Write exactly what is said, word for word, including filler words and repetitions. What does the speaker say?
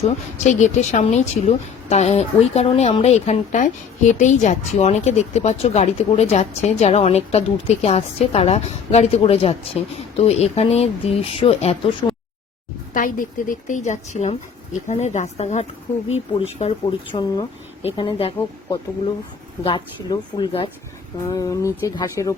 সেই গেটের সামনেই ছিল। তা ওই কারণে আমরা এখানটায় হেঁটেই যাচ্ছি। অনেকে দেখতে পাচ্ছ গাড়িতে করে যাচ্ছে, যারা অনেকটা দূর থেকে আসছে তারা গাড়িতে করে যাচ্ছে। তো এখানে দৃশ্য এত সুন্দর, তাই দেখতে দেখতেই যাচ্ছিলাম। এখানে রাস্তাঘাট খুবই পরিষ্কার পরিচ্ছন্ন। এখানে দেখো কতগুলো গাছ ছিল, ফুল গাছ, নিচে ঘাসের।